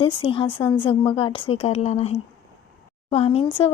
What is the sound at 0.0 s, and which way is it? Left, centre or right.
A woman's voice, centre.